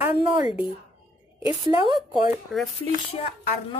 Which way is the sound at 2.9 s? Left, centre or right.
Left.